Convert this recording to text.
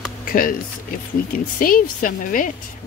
Because if we can save some of it,